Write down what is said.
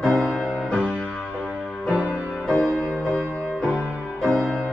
(no speech)